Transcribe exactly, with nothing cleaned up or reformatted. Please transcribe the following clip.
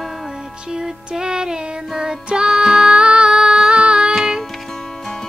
What you did in the dark.